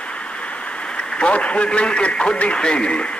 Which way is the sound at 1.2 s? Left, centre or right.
Left.